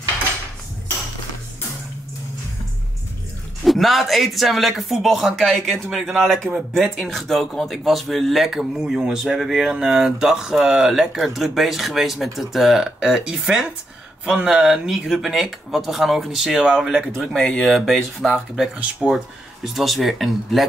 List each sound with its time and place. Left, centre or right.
3.6 s speech: centre
17.4 s speech: centre
18.8 s speech: centre